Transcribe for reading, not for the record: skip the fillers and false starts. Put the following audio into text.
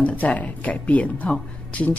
的在改变哈，经。